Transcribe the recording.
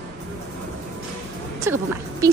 这个不买，冰。